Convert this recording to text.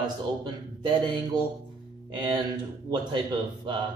To open, bed angle, and what type of